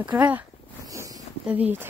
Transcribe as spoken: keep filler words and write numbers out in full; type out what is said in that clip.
Kraja da vidite.